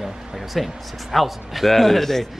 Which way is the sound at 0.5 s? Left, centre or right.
Centre.